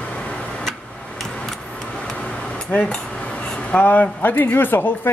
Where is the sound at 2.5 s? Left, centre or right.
Left.